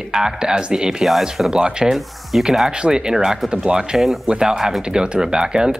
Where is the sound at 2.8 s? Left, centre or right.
Right.